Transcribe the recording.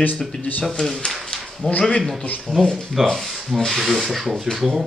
350, ну уже видно то, что... Ну да, у нас уже пошел тяжело.